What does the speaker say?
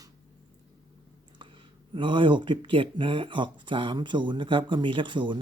167นะออก30นะครับก็มีเลข0